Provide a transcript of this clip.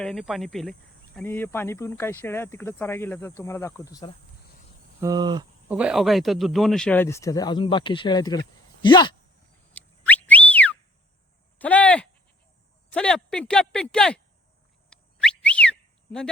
शेळ्यांनी पाणी पिले आणि पाणी पिऊन काही शेळ्या तिकडे चरा गेल्या, तर तुम्हाला दाखवतो चला. अगं अगं, इथं दोन शेळ्या दिसतात, अजून बाकी शेळ्या तिकडे. या, चले चले, पिंक्या पिंक्या. नंद्या.